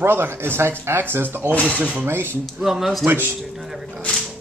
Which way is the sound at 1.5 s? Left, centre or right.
Left.